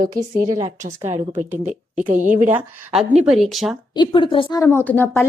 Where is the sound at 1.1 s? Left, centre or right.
Right.